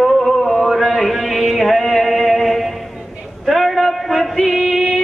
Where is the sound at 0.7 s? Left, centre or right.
Centre.